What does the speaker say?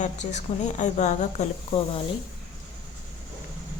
Add చేసుకుని అవి బాగా కలుపుకోవాలి.